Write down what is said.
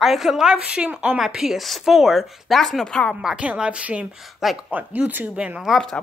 I could live stream on my PS4. That's no problem. I can't live stream like on YouTube and on laptop.